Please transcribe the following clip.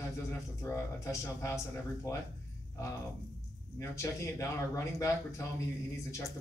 Doesn't have to throw a touchdown pass on every play. Checking it down. Our running back would tell him he needs to check the